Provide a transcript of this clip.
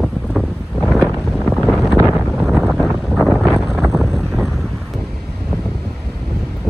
(no speech)